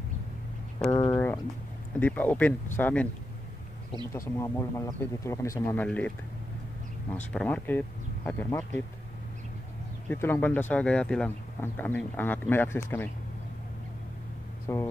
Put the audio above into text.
Or hindi pa open sa amin. Pumunta sa mga mall malaki, dito lang kami sa mga maliliit. Mga supermarket, hypermarket. Dito lang banda sa Gayati lang ang may access kami. So